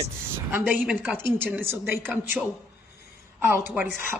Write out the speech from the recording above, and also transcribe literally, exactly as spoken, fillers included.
And they even cut internet so they can show out what is happening.